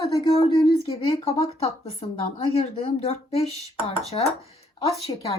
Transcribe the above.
Burada gördüğünüz gibi kabak tatlısından ayırdığım 4-5 parça az şekerli.